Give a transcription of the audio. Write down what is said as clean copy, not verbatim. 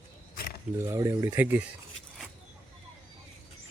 જો આવડી આવડી થઈ ગઈ છે.